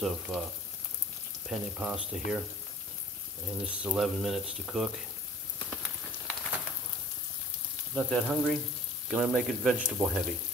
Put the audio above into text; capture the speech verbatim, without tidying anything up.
Of uh, penne pasta here, and this is eleven minutes to cook. Not that hungry, gonna make it vegetable heavy.